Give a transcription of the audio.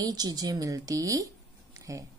चीजें मिलती है।